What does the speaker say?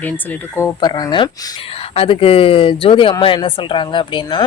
அப்படின்னு சொல்லிட்டு கோவப்படுறாங்க. அதுக்கு ஜோதி அம்மா என்ன சொல்கிறாங்க அப்படின்னா,